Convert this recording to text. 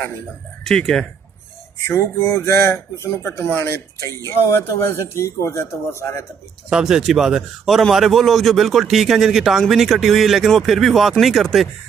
नहीं बनता। ठीक है। शौक हो जाए उसको कटवाने चाहिए, हो तो वैसे ठीक हो जाए तो वो सारे तबीयत। सबसे अच्छी बात है। और हमारे वो लोग जो बिल्कुल ठीक हैं, जिनकी टांग भी नहीं कटी हुई है, लेकिन वो फिर भी वॉक नहीं करते।